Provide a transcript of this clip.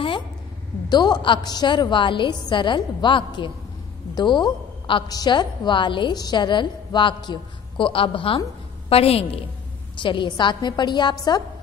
है दो अक्षर वाले सरल वाक्य। दो अक्षर वाले सरल वाक्य को अब हम पढ़ेंगे। चलिए साथ में पढ़िए आप सब।